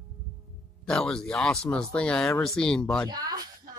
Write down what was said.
That was the awesomest thing I ever seen, bud.